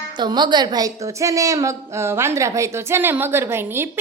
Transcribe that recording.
તો મગરભાઈ તો છે ને વાંદરાભાઈ તો છે ને મગરભાઈની.